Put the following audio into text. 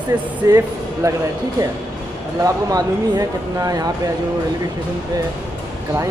से सेफ लग रहा है, ठीक है। मतलब आपको मालूम ही है कितना यहाँ पे जो रेलवे स्टेशन पे क्राइम।